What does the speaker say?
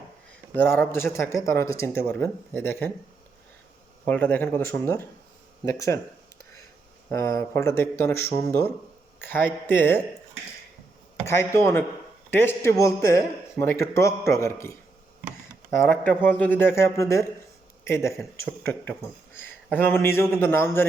যারা আরব দেশে থাকে তারা হয়তো চিনতে পারবেন। এই দেখেন ফলটা, দেখেন কত সুন্দর, দেখছেন? ফলটা দেখতে অনেক সুন্দর, খাইতেও অনেক টেস্টি, বলতে মানে একটু টক টক আর কি। আর একটা ফল যদি দেখায় আপনাদের, এই দেখেন ছোট্ট একটা ফল। আসলে আমার নিজেও কিন্তু নাম জানি।